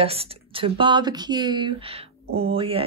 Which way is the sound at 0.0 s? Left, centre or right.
Centre.